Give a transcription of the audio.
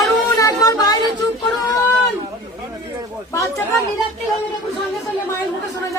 করুন একবার বাইরে চুপ করুন। বাচ্চাটা মিরাক্কেল হয়ে দেখুন, সঙ্গে সঙ্গে মায়ের মুখে শোনা।